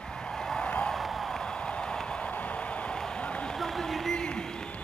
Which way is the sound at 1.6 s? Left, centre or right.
Centre.